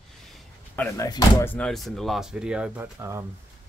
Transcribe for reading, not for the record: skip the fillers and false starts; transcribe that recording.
I don't know if you guys noticed in the last video, but